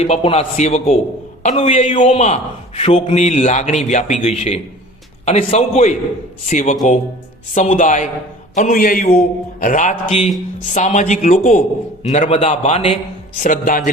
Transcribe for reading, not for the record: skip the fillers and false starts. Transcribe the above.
બાપુના સેવકો, અનુયાયીઓમાં શોકની લાગણી વ્યાપી ગઈ છે અને સૌ કોઈ સેવકો, સમુદાય, અનુયાયીઓ, રાજકીય, સામાજિક લોકો નર્મદા બાને શ્રદ્ધાંજલિ.